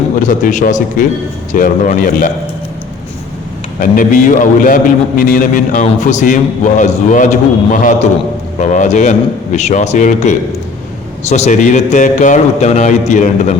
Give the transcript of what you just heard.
ഒരു സത്യവിശ്വാസിക്ക് ചേർന്ന പണിയല്ല. അന്നബിയു ഔലാ ബിൽ മുഅ്മിനീന മിൻ അൻഫുസിഹിം വ അസ്വാജുഹു ഉമ്മഹാത്തുഹും. പ്രവാചകൻ വിശ്വാസികൾക്ക് സ്വശരീരത്തേക്കാൾ ഉറ്റവനായി തീരേണ്ടതുണ്ട്.